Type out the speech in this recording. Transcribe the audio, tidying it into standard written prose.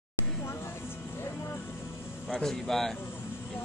Brought to you by.